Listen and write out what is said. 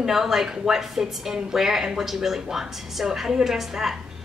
Know like what fits in where and what you really want. So how do you address that?